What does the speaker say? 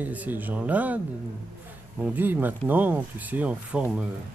Ces gens-là m'ont dit maintenant, tu sais, on forme.